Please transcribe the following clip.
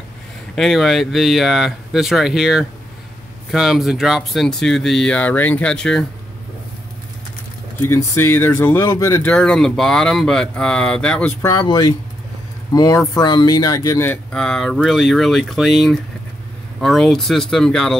Anyway, the this right here comes and drops into the Raincatcher. As you can see, there's a little bit of dirt on the bottom, but that was probably more from me not getting it really, really clean. Our old system got a